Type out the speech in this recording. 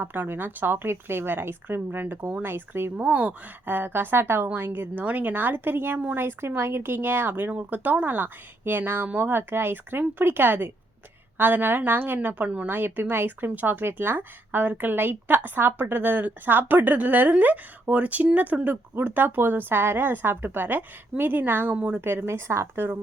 சாப்பிட்டோம் அப்படின்னா chocolate flavour ice cream 2 cone ஐஸ்கிரீமும் கசாட்டாவும் வாங்கியிருந்தோம். நீங்கள் 4 பேர் ஏன் 3 ஐஸ்கிரீம் வாங்கியிருக்கீங்க அப்படின்னு உங்களுக்கு தோணலாம். ஏன்னா மோகாக்கு ஐஸ்கிரீம் பிடிக்காது. அதனால் நாங்கள் என்ன பண்ணுவோன்னா, எப்பயுமே ஐஸ்கிரீம் சாக்லேட்லாம் அவருக்கு லைட்டாக சாப்பிட்றதுலேருந்து ஒரு சின்ன துண்டு கொடுத்தா போதும் சார், அதை சாப்பிட்டுப்பாரு. மீதி நாங்கள் 3 பேருமே சாப்பிட்டு ரொம்ப.